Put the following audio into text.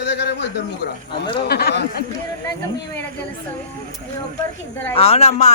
దగ్గరేమో ఇద్దరు ముగ్గురు. మీరున్నాక మేము ఏడ గెలుస్తాము? మీ ఒక్కరికి ఇద్దరు. అవునమ్మా.